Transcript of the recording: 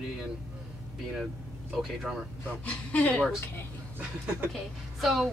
And being a okay drummer, so it works. Okay. So.